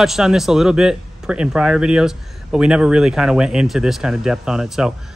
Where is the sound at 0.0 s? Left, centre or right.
Centre.